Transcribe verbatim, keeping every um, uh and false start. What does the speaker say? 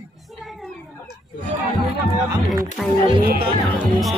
And finally,